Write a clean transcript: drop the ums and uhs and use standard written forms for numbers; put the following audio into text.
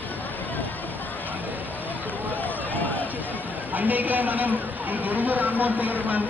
అంటే ఇక్కడ మనం ఈ గిడుగు రామ్మూర్తి గారు మనం.